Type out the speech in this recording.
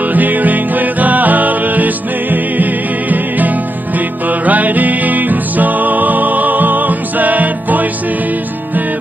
Hearing without listening, people writing songs that voices never.